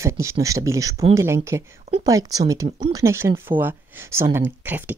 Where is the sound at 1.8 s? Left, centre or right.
Right; by 4.9 s centre.